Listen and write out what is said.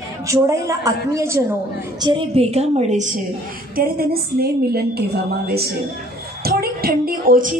જોડાયેલા આત્મીયજનો જ્યારે ભેગા મળે છે ત્યારે તેને સ્નેહ મિલન કહેવામાં આવે છે. થોડીક ઠંડી ઓછી.